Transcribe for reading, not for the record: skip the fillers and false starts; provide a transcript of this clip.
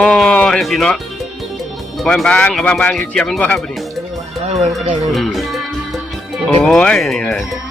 จังซี่เนาะ บางๆ เอาบางๆ เฉียบๆ มันบ่ครับนี่ วางไว้ก็ได้ โอ้ย นี่เลย